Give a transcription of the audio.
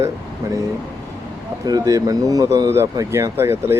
মানে আপনি যদি মানে ন্যূনতম যদি আপনার জ্ঞান থাকে তাহলে।